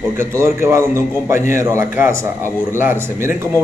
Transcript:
Porque todo el que va donde un compañero a la casa a burlarse, miren cómo.